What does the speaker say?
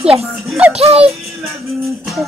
Yes. Okay.